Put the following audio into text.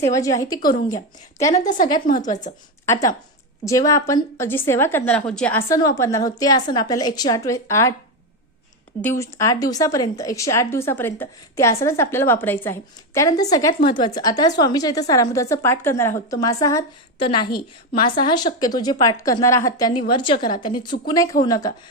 सेवा जी आहे ती करून घ्या. त्यानंतर सगळ्यात महत्त्वाचं, आता जेव्हा आपण जी सेवा करणार आहोत, जे आसन वापरणार आहोत, ते आसन आपल्याला 108 8 दिवसापर्यंत, 108 दिवसापर्यंत ते आसनच आपल्याला वापरायचं आहे. त्यानंतर सगळ्यात महत्त्वाचं, आता स्वामी चरित्र सारामृताचं पाठ करणार आहोत तर मांसाहार तर नाही. मांसाहार शक्यतो जे पाठ करणार आहात त्यांनी वर्ज्य करा, त्यांनी चुकूनही खाऊ नका.